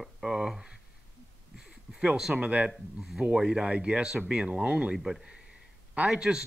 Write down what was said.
fill some of that void, I guess, of being lonely. But I just